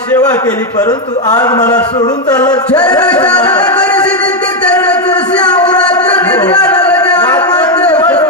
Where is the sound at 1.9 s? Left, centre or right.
Centre.